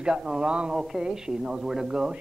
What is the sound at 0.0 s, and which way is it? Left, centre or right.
A woman's voice, centre.